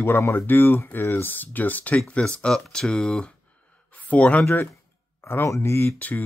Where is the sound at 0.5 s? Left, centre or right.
Left.